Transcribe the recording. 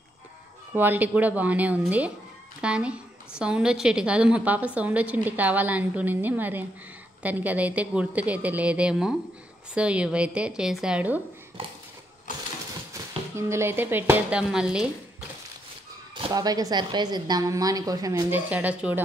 Quality కూడా బాగానే ఉంది. కానీ సౌండ్ వచ్చేటి కాదు, మా పాప సౌండ్ వచ్చింటి కావాలంటునింది, మరి తనకి అదైతే గుర్తుకైతే లేదేమో. సో ఇవైతే చేశాడు. ఇందులో అయితే పెట్టేద్దాం. మళ్ళీ పాపకి సర్ప్రైజ్ ఇద్దాం, అమ్మ నీ కోసం ఏం తెచ్చాడో చూడ.